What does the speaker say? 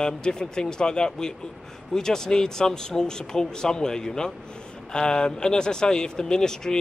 Different things like that. We just need some small support somewhere, you know. And as I say, if the ministry